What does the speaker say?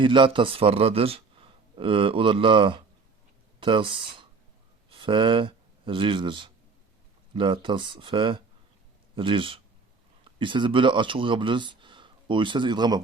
La tasfarradır. O da la tasferirdir. La tasferir. İsterse böyle açık okuyabiliriz. O isterse idgam.